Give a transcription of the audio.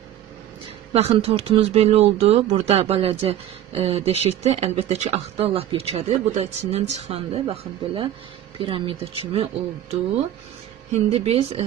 Baxın, tortumuz belə oldu. Burada balaca deşikdir. Əlbəttə ki, ağda lap yekədir. Bu da içindən çıxandır. Baxın, belə piramida kimi oldu. İndi biz